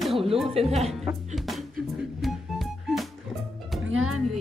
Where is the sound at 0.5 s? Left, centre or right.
Right.